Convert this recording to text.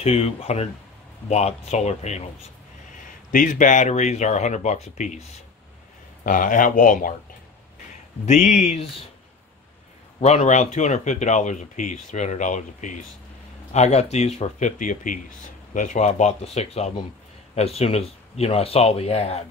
200 watt solar panels. These batteries are 100 bucks a piece at Walmart. These run around $250 a piece, $300 a piece. I got these for 50 a piece. That's why I bought the 6 of them as soon as, you know, I saw the ad.